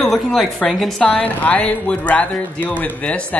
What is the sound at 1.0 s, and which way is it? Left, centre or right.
Speech, centre.